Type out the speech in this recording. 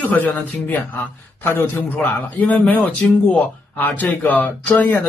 和弦的听辨啊，他就听不出来了，因为没有经过啊这个专业的。